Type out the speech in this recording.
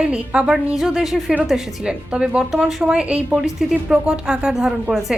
আবার নিজ দেশে ফেরত এসেছিলেন। তবে বর্তমান সময়ে এই পরিস্থিতি প্রকট আকার ধারণ করেছে।